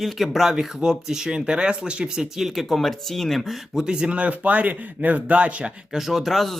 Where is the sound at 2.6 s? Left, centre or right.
Centre.